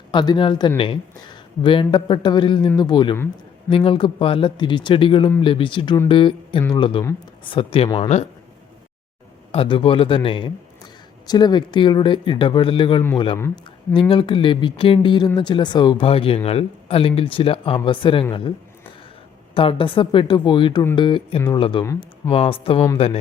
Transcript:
അതിനാൽ തന്നെ വേണ്ടപ്പെട്ടവരിൽ നിന്ന് പോലും നിങ്ങൾക്ക് പല തിരിച്ചടികളും ലഭിച്ചിട്ടുണ്ട് എന്നുള്ളതും സത്യമാണ്. അതുപോലെ തന്നെ ചില വ്യക്തികളുടെ ഇടപെടലുകൾ മൂലം നിങ്ങൾക്ക് ലഭിക്കേണ്ടിയിരുന്ന ചില സൗഭാഗ്യങ്ങൾ അല്ലെങ്കിൽ ചില അവസരങ്ങൾ തടസ്സപ്പെട്ടു പോയിട്ടുണ്ട് എന്നുള്ളതും വാസ്തവം തന്നെ.